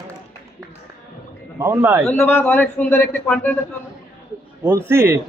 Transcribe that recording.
মামুন ভাই, ধন্যবাদ, অনেক সুন্দর একটি কন্টেন্টের জন্য। বলছি।